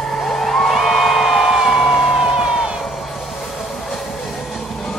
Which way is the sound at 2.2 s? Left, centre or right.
Centre.